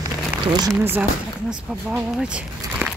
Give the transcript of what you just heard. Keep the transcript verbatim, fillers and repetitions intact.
Тоже на завтрак нас побаловать.